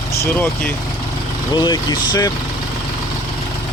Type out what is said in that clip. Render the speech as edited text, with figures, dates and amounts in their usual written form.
Широкий великий шип.